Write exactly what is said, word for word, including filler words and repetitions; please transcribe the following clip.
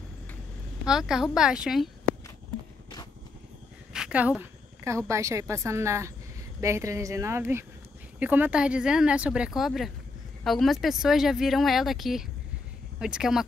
Ó, carro baixo, hein? Carro, carro baixo aí passando na B R trezentos e nove. E como eu tava dizendo, né, sobre a cobra, algumas pessoas já viram ela aqui. Eu disse que é uma